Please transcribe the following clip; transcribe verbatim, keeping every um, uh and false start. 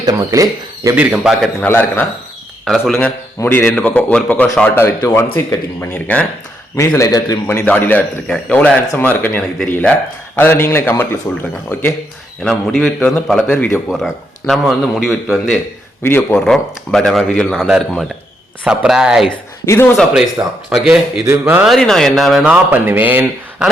மக்களே, எப்படி இருக்கேன் பார்க்கறதுக்கு? நல்லா இருக்கேனா? நல்லா சொல்லுங்க. முடி ரெண்டு பக்கம், ஒரு பக்கம் ஷார்ட்டாக விட்டு one side cutting பண்ணியிருக்கேன். மீசை லைட்டாக ட்ரிம் பண்ணி தாடியில எடுத்திருக்கேன். எவ்வளோ ஹேண்ட்ஸமாக இருக்குன்னு எனக்கு தெரியல. அதை நீங்களே கமெண்ட்ல சொல்கிறேங்க. ஓகே, ஏன்னா முடி வெட்டு வந்து பல பேர் வீடியோ போடுறாங்க. நம்ம வந்து முடி வெட்டு வந்து வீடியோ போடுறோம். பட் ஆனால் வீடியோவில் நான் தான் இருக்க மாட்டேன். சர்ப்ரைஸ், இதுவும் சர்ப்ரைஸ் தான். ஓகே, இது மாதிரி நான் என்ன வேணா பண்ணுவேன். ஆனால்.